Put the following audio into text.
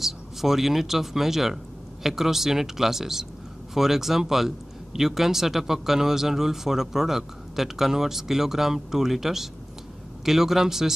For units of measure across unit classes. For example, you can set up a conversion rule for a product that converts kilogram to liters, kilograms.